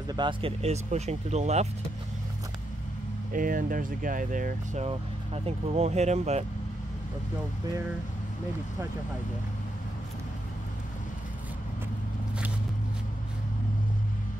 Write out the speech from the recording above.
The basket is pushing to the left, and there's a guy there, so I think we won't hit him, but let's go bare, maybe touch a hyzer.